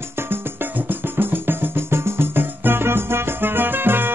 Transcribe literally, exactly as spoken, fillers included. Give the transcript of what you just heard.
(no speech)